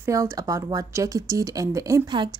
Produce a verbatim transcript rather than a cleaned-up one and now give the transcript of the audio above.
Felt about what Jackie did and the impact.